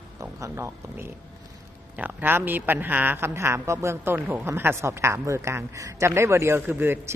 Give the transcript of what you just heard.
ตรงข้างนอกตรงนี้ เจ้า ถ้ามีปัญหาคำถามก็เบื้องต้นโทรเข้ามาสอบถามเบอร์กลาง จ๋ำได้เบอร์เดียวคือเบอร์